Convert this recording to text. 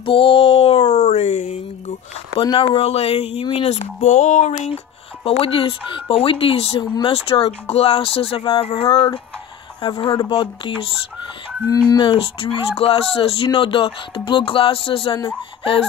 Boring, but not really. You mean it's boring? But with these Mr. Glasses, I've ever heard about these mysteries glasses. You know, the blue glasses and his.